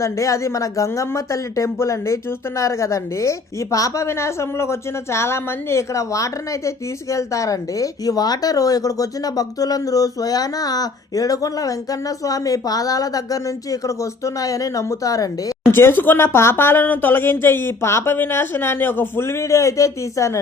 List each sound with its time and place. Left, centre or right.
0.0 s a woman's voice: left
15.7 s speech: left